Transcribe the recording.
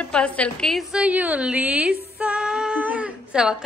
El pastel que hizo Yulisa. Se va a